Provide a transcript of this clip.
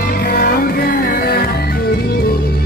Kau darahku.